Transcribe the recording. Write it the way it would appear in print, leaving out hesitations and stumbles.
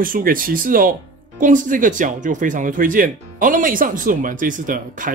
会输给骑士哦。光是这个角就非常的推荐。好，那么以上就是我们这次的开。